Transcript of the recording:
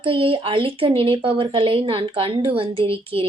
வாழ்க்கையை அழிக்க நினைப்பவர்களை நான் கண்டு வந்திருக்கிறேன்.